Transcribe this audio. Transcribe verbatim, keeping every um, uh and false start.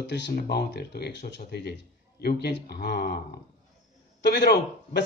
બત્રીસ અને બાઉતેર તો એકસો છ થઈ જાય છે. એવું ક્યાંય? હા, તો મિત્રો બસ.